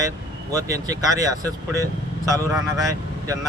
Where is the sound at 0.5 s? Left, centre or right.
Centre.